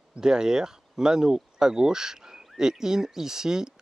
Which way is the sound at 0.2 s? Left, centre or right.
Right.